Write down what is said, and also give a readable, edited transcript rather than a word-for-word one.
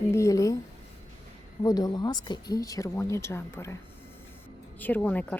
Білі водолазки і червоні джемпери. Червоний.